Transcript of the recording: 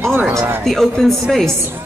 Art, the open space.